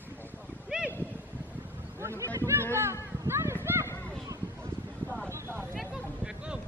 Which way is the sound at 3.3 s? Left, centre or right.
Right.